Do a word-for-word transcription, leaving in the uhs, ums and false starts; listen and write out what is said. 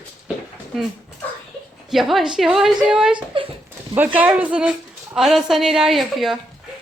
Hı. Yavaş yavaş yavaş. Bakar mısınız? Aras'a neler yapıyor?